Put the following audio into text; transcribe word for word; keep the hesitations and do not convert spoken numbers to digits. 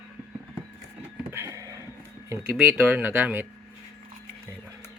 Incubator na gamit. Ayan.